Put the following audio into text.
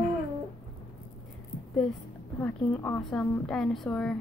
This fucking awesome dinosaur.